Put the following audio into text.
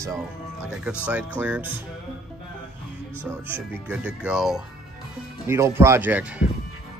So I got good side clearance, so it should be good to go. Neat old project.